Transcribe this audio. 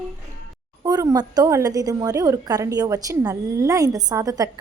ஒரு மத்தோ அல்லது இது மாதிரி ஒரு கரண்டியோ வச்சு நல்லா இந்த சாதத்தை